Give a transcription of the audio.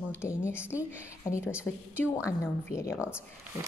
Simultaneously, and it was for two unknown variables.